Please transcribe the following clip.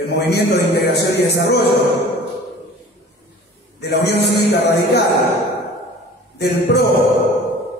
El Movimiento de Integración y Desarrollo, de la Unión Cívica Radical, del PRO.